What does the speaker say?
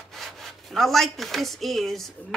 And I like that this is